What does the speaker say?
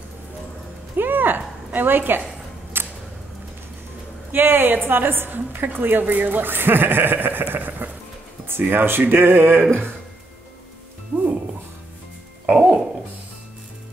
Yeah, I like it. Yay, it's not as prickly over your lips. Let's see how she did. Ooh. Oh.